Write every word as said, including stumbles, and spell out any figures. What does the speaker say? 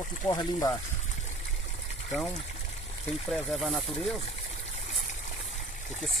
Que corre ali embaixo. Então, tem que preservar a natureza, porque se